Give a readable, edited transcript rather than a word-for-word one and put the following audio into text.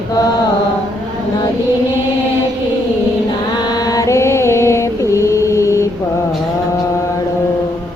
નદીને કિનારે પીપળો.